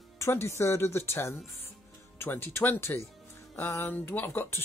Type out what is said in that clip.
23rd of the 10th, 2020. And what I've got to